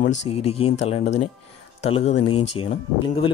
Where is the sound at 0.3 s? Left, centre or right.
Left.